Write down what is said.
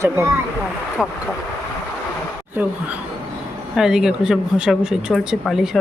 খাও খাও। তো এদিকে একটু সব ঘষাঘষি চলছে, পালিশ।